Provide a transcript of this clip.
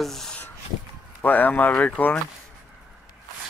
What am I recording?